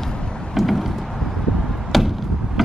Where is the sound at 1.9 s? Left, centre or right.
Centre.